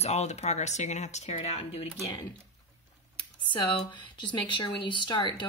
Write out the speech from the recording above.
All the progress, so you're gonna have to tear it out and do it again. So just make sure when you start, don't